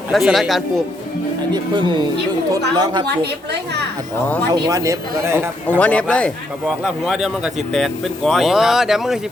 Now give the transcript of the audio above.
ลักษณะการปลูก อันนี้เพิ่งทดลองครับปลูก หัวเหน็บเลยค่ะ อ๋อ เอาหัวเหน็บก็ได้ครับ เอาหัวเหน็บเลย กระบอกละหัวเดียวมันก็สิแตกเป็นกอ อ๋อ เองครับ เดี๋ยวมันก็สิ